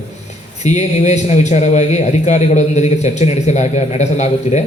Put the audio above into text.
CA ನಿವೇಶನ ವಿಚಾರವಾಗಿ ಅಧಿಕಾರಿಗಳೊಂದಿಗೆ ಚರ್ಚೆ ನಡೆಸಲಾಗುತ್ತಿದೆ.